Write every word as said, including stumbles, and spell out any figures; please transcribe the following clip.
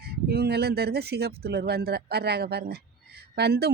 இவங்களும் தருங்க சிகப்பு துளிர் வந்துட வர்றாங்க பாருங்கள். வந்து.